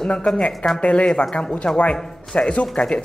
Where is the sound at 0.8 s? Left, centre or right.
Left.